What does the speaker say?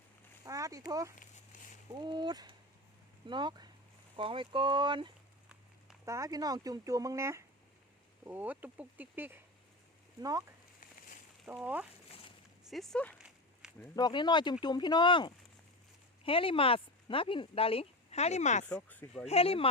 ปาติโท ปูด นก กองไว้ก่อน ตาพี่น้องจุ่มๆ มึงแน่ โอ้ ตุ๊กปุ๊กติ๊กปิ๊ก นก ต่อ ซิสุ ดอกนี้น้อยจุ่มๆ พี่น้อง เฮลิมัสนะพี่ดาริง เฮลิมัส เฮลิม